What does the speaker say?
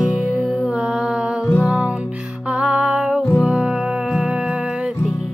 You alone are worthy.